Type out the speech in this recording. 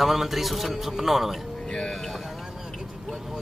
Zaman Menteri Supeno namanya. Ya.